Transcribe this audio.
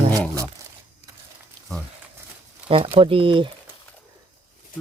แห้งเนาะ นะพอดี